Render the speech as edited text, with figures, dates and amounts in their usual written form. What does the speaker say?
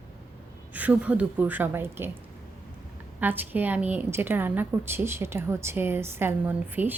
শুভ দুপুর সবাইকে। আজকে আমি যেটা রান্না করছি সেটা হচ্ছে স্যালমন ফিশ।